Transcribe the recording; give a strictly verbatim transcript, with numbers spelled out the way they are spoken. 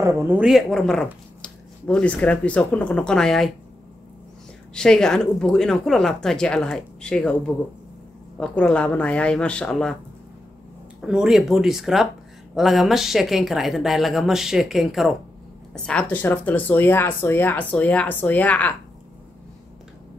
Rabo Nuuriye, war ma rabo. Body scrubkiisa waa ku noqnoqonayaay. Shayga ani u bogo inaan kula laabtaa jeclahay. Shaygaa u bogo waa kula laabanayaay, maasha Allah. Nuuriye body scrub lagama sheekeyn karaa, idin dhahay, lagama sheekeyn karo. Asxaabta sharafta la, soo yaaca, soo yaaca, soo yaaca, soo yaaca.